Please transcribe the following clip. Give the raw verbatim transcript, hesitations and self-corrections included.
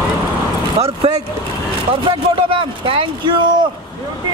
Perfect perfect photo ma'am, thank you.